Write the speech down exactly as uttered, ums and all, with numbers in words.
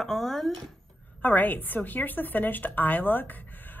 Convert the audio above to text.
On. All right, so here's the finished eye look.